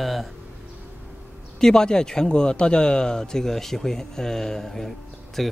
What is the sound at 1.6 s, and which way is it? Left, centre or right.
Speech, centre.